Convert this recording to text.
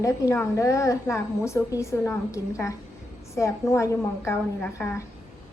เด้อพี่น้องเด้อลาบหมูสู่พี่สู่น้องกินค่ะแซ่บนัวอยู่หม่องเก่านี่ล่ะค่ะ